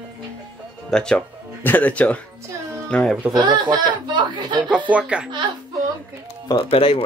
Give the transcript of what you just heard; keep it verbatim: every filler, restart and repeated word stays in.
Dá tchau. Dá tchau. Tchau. Não é, eu tô falando com a Foca. A Foca. Tô falando com a Foca. A Foca. Fala, pera aí, amor.